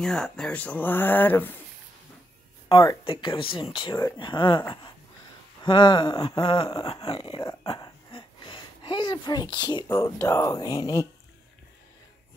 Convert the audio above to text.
Up. There's a lot of art that goes into it, huh? Huh, huh, yeah. He's a pretty cute little dog, ain't he?